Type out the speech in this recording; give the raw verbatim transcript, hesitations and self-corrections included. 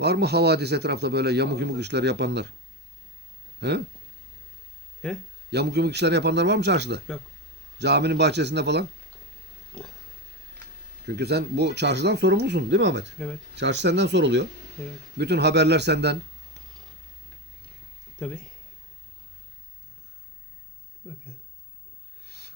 Var mı havadis etrafta böyle yamuk yumuk işler yapanlar? He? He? Yamuk yumuk işler yapanlar var mı çarşıda? Yok. Caminin bahçesinde falan? Çünkü sen bu çarşıdan sorumlusun değil mi Ahmet? Evet. Çarşı senden soruluyor. Evet. Bütün haberler senden. Tabii. Bakın.